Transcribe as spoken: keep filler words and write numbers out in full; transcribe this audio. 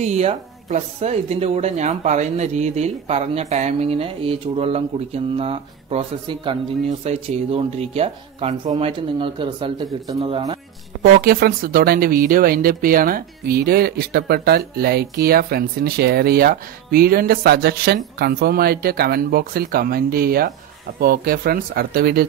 ചെയ്യുക. പ്ലസ് ഇതിന്റെ കൂടെ ഞാൻ പറയുന്ന രീതിയിൽ പറഞ്ഞ ടൈമിങ്ങിന് ഈ ചൂടുവെള്ളം കുടിക്കുന്ന പ്രോസസ്സിങ് കണ്ടിന്യൂസ് ആയി ചെയ്തുകൊണ്ടിരിക്കുക. കൺഫേം ആയിട്ട് നിങ്ങൾക്ക് റിസൾട്ട് കിട്ടുന്നതാണ്. അപ്പോൾ ഓക്കെ ഫ്രണ്ട്സ്, ഇതോടെ എന്റെ video wind up ചെയ്യാണ്. വീഡിയോ ഇഷ്ടപ്പെട്ടാൽ ലൈക്ക് ചെയ്യുക, ഫ്രണ്ട്സിന് ഷെയർ ചെയ്യുക. വീഡിയോന്റെ സജഷൻ കൺഫേം ആയിട്ട് കമൻറ്റ് ബോക്സിൽ കമൻറ്റ് ചെയ്യുക. അപ്പോൾ ഓക്കെ ഫ്രണ്ട്സ്, അടുത്ത വീഡിയോ.